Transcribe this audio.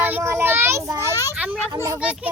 আলাইকুম গাইস, আমরা ফুচকা।